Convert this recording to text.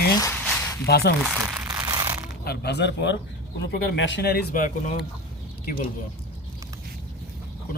ভাজা হয়েছে। আর ভাজার পর কোনো প্রকার মেশিনারিজ বা কোনো কি বলবো, কোনো।